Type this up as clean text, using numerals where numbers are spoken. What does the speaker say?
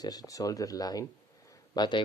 and solder line, but I